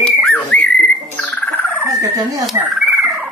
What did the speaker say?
Mas gadah nias, Mas.